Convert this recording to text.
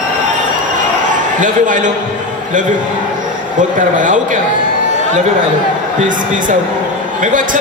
Love you भाई लोग, love you, बहुत प्यारा भाई। आओ क्या, लव you भाई लोग, piece peace out. मेरे को अच्छा।